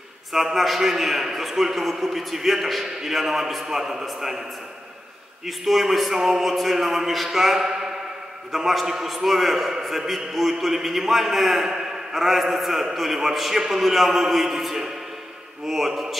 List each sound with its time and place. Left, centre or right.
0.3 s a man's voice: centre
5.7 s a man's voice: centre
6.1 s a man's voice: centre
6.4 s a man's voice: centre